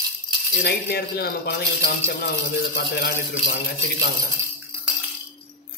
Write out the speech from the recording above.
இது நைட் நேரத்தில் நம்ம குழந்தைங்களுக்கு காமிச்சோம்னா அவங்க வந்து இதை பார்த்து விளையாண்டுட்டு இருப்பாங்க, சிரிப்பாங்க.